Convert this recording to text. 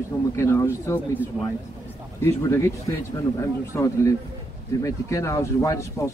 Norman canal house is 12 meters wide. These were the rich tradesmen of Amsterdam started to live. They made the canal house as wide as possible.